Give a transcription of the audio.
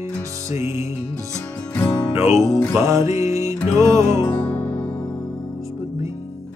Sings. Nobody knows but me.